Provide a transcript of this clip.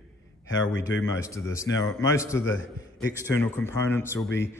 how we do most of this. Now, most of the external components will be